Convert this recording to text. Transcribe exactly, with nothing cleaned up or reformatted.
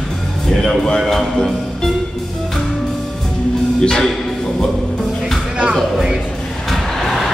You know, quite often, you see, that's all right.